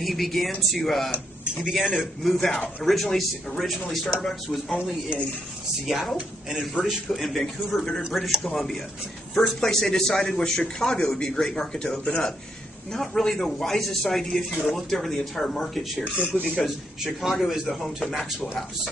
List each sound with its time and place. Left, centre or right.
0.0 s a man's voice: centre
1.6 s a man's voice: centre
5.9 s a man's voice: centre
9.4 s a man's voice: centre
16.0 s speech: right
16.6 s a man's voice: centre